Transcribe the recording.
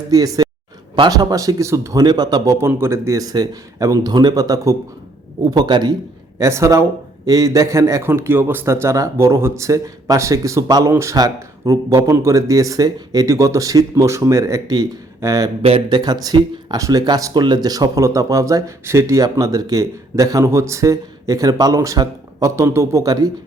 দিয়েছে, পাশাপাশি কিছু ধনেপাতা বপন করে দিয়েছে এবং ধনেপাতা খুব উপকারী। এছাড়াও এই দেখেন এখন কি অবস্থা, চারা বড় হচ্ছে। পাশে কিছু পালং শাক বপন করে দিয়েছে। এটি গত শীত মৌসুমের একটি বেড দেখাচ্ছি। আসলে কাজ করলে যে সফলতা পাওয়া যায় সেটি আপনাদেরকে দেখানো হচ্ছে। এখানে পালং শাক অত্যন্ত উপকারী।